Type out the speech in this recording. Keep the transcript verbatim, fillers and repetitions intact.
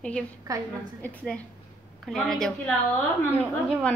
You give. It's there. खोलेर देऊ। खिलाओ मम्मीको। Give one.